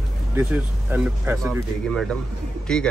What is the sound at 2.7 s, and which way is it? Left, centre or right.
Speech, centre.